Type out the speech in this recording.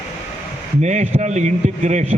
National integration.